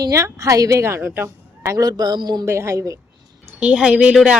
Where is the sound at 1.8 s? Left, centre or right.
Right.